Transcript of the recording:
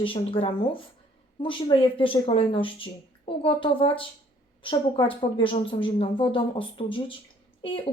Gramów. Musimy je w pierwszej kolejności ugotować, przepłukać pod bieżącą zimną wodą, ostudzić i